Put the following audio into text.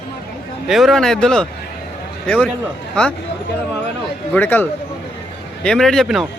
ఎవరు అన్న ఎద్దులు? ఎవరు? గుడికల్. ఏం రేటు చెప్పినావు?